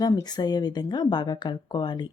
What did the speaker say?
Mix అయ్యే విధంగా బాగా కలుపుకోవాలి.